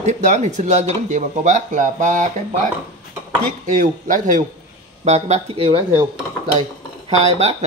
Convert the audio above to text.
Tiếp đến thì xin lên cho các anh chị và cô bác là ba cái bát chiết yêu lái thiêu, ba cái bát chiết yêu lái thiêu. Đây, hai bát.